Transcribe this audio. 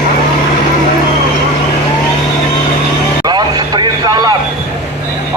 Launch Prince Awlad.